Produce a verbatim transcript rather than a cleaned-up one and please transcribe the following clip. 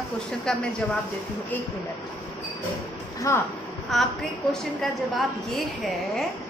Question का मैं जवाब देती हूँ, एक मिनट। हाँ, आपके क्वेश्चन का जवाब ये है।